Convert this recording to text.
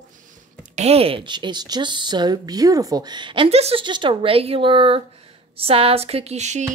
edge. It's just so beautiful. And this is just a regular size cookie sheet.